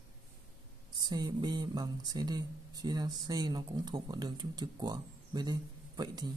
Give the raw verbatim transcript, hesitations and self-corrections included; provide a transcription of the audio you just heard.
xê bê bằng xê đê, suy ra C nó cũng thuộc vào đường trung trực của bê đê. Vậy thì.